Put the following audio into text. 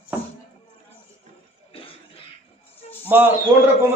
మా కోండ్ర.